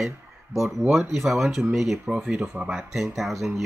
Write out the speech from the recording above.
But what if I want to make a profit of about 10,000?